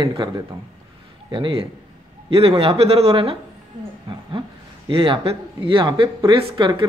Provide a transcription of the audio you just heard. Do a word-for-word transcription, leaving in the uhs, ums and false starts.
कर देता हूँ, यानी ये ये देखो यहाँ पे दर्द हो रहा है ना, हाँ हाँ, ये यहाँ पे ये यहाँ पे प्रेस करके।